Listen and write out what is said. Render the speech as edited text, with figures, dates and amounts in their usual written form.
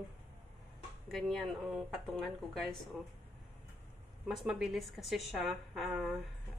Ganyan ang patungan ko, guys, oh. Mas mabilis kasi siya.